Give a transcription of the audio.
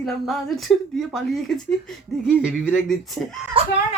দিলাম না, দিয়ে পালিয়ে গেছি, দেখি হেভি ব্রেক দিচ্ছে।